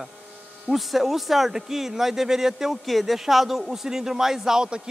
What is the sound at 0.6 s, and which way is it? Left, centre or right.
Speech, centre.